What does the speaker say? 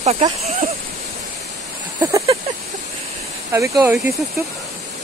Para acá. Así como dijiste tú.